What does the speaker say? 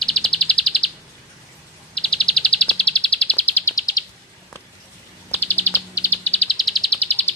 (no speech)